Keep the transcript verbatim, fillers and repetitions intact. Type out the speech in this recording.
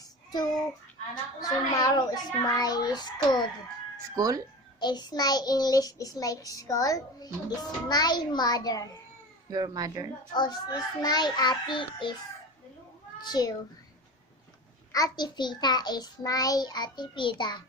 Two. Tomorrow is my school. School? Is my English is my school. Is my mother. Your mother? Oh, is my ate is two. Ate Fita is my Ate Fita.